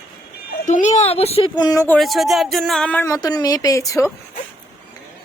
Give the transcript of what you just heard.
তুমিও অবশ্যই পুণ্য করেছো, যার জন্য আমার মতন মেয়ে পেয়েছো।